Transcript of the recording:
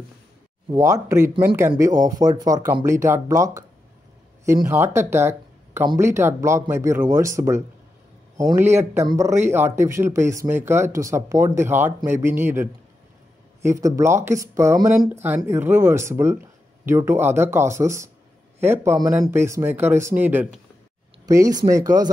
What treatment can be offered for complete heart block? In heart attack, complete heart block may be reversible. Only a temporary artificial pacemaker to support the heart may be needed. If the block is permanent and irreversible due to other causes, a permanent pacemaker is needed. Pacemakers